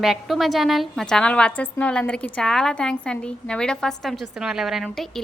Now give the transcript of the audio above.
Back to my channel. మా channel watch చేస్తున్న వాళ్ళందరికీ చాలా thanks అండి. నా video first time చూస్తున్న వాళ్ళు ఎవరైనా ఉంటే ఈ